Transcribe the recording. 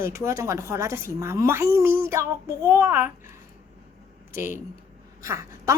ทั่วจังหวัดนครราชสีมาไม่มีดอกบัว จริง ค่ะต้อง